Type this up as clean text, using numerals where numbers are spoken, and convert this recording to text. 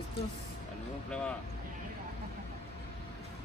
Saludos, pleba.